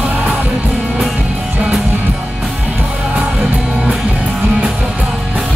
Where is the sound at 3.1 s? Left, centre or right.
Right.